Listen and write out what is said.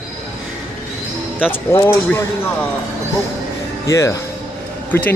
That's all. A boat. Yeah. Pretend.